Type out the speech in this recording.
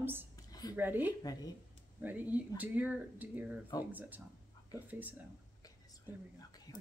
You ready? Ready. Ready? You do your things at top, but face it out. Okay, this way. There we go. Okay.